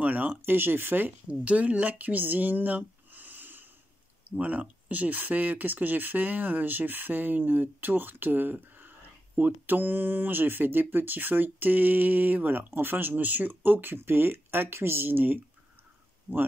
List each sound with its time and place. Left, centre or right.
0.0 s speech: right
1.4 s speech: right